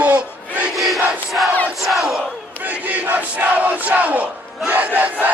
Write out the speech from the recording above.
Wyginam śmiało ciało! Wyginam śmiało ciało! 1-0!